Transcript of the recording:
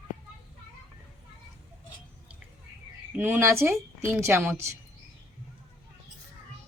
নুন আছে 3 চামচ।